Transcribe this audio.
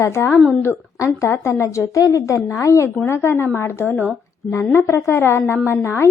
ಸದಾ ಮುಂದು ಅಂತ ತನ್ನ ಜೊತೆಯಲ್ಲಿದ್ದ ನಾಯಿಯ ಗುಣಗಾನ ಮಾಡ್ದವನು, ನನ್ನ ಪ್ರಕಾರ ನಮ್ಮ ನಾಯಿ.